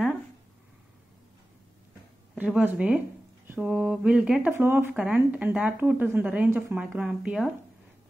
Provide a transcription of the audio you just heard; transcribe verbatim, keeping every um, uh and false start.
Reverse way. So we'll get a flow of current, and that too it is in the range of microampere.